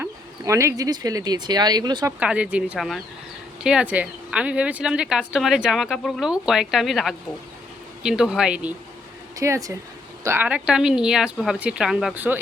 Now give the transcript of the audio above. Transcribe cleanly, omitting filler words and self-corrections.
অনেক জিনিস ফেলে দিয়েছি, আর এগুলো সব কাজের জিনিস আমার, ঠিক আছে। আমি ভেবেছিলাম যে কাস্টমারের জামা কাপড়গুলোও কয়েকটা আমি রাখবো, কিন্তু হয়নি, ঠিক আছে। তো আর একটা আমি নিয়ে আসবো ভাবছি ট্রাঙ্ক বাক্স।